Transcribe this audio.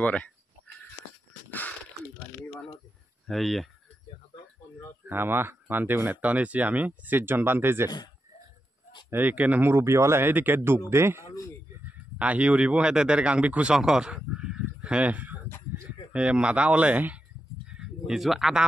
Pore. Ei ye. Ama bhante un etton ecche, ami sejjon bhante jer. Ei ekkene murubbi ole edikke duk de. A hi guribo hede Dergang Bhikkhu Songhor. He mada ole hiju ada.